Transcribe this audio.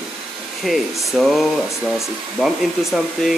Okay, so as long as it bump into something,